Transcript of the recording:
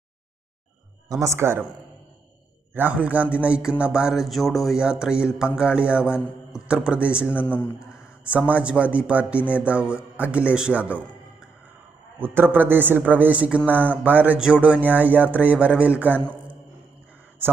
നമസ്കാരം. രാഹുൽ ഗാന്ധി നയിക്കുന്ന ഭാരത് ജോഡോ യാത്രയിൽ പങ്കാളിയാവാൻ ഉത്തർപ്രദേശിൽ നിന്നും സമാജ്വാദി പാർട്ടി നേതാവ് അഖിലേഷ് യാദവ്. ഉത്തർപ്രദേശിൽ പ്രവേശിക്കുന്ന ഭാരത് ജോഡോ ന്യായ് യാത്രയെ വരവേൽക്കാൻ.